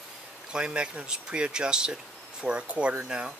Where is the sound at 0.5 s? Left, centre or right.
Centre.